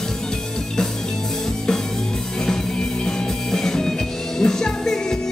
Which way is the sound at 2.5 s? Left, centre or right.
Centre.